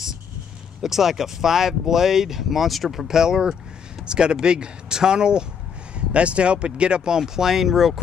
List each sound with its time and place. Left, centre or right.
0.8 s speech: centre
7.2 s speech: centre